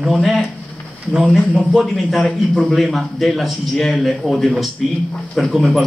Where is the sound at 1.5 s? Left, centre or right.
Centre.